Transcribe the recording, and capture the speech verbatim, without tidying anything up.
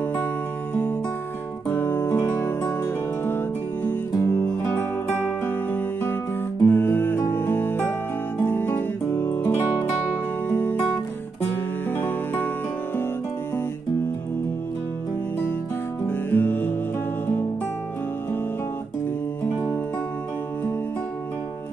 Beati voi, beati voi, beati voi, beati.